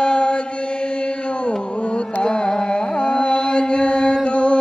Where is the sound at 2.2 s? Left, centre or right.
Left.